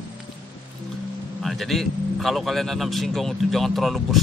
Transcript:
Nah, jadi kalau kalian nanam singkong itu jangan terlalu.